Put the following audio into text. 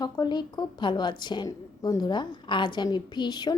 সকলেই খুব ভালো আছেন। বন্ধুরা, আজ আমি ভীষণ